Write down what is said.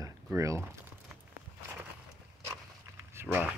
Grill. It's rough.